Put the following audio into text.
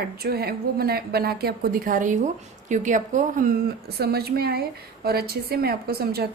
जो है वो बना बना के आपको दिखा रही हूँ, क्योंकि आपको हम समझ में आए और अच्छे से मैं आपको समझाती।